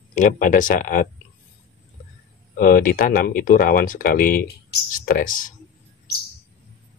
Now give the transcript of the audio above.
Ya, pada saat ditanam itu rawan sekali stres.